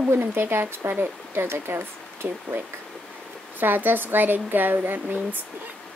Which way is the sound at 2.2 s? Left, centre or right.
Right.